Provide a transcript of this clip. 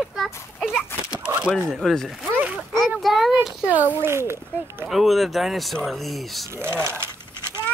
What is it? What is it? The dinosaur leaf. Oh, the dinosaur leaves. Yeah.